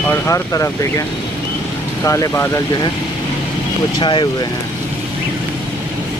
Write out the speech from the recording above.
और हर तरफ देखें काले बादल जो हैं वो छाए हुए हैं।